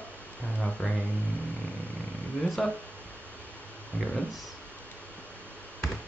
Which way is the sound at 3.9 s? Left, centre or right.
Left.